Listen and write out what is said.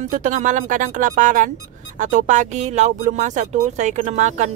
Tu tengah malam kadang kelaparan atau pagi lauk belum masak tu saya kena makan.